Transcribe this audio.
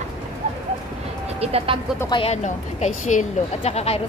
Itatag ko to kay ano, kay Shelo at saka kay.